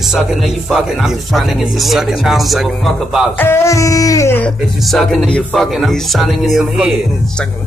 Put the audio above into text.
Sucking or you fucking, I'm just trying to get some head, bitch. I don't give a fuck about you. Is you sucking or you fucking? I'm just trying to get some head.